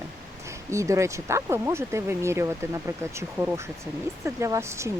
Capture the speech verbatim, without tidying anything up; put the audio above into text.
І, до речі, так ви можете вимірювати, наприклад, чи хороше це місце для вас, чи ні.